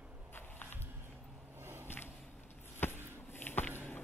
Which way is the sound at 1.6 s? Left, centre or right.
Right.